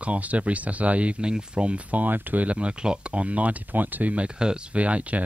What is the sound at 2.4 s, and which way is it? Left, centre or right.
Speech, right.